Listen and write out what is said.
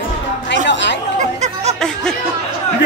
I know it.